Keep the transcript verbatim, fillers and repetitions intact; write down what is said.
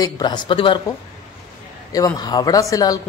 एक बृहस्पतिवार को एवं हावड़ा से लाल।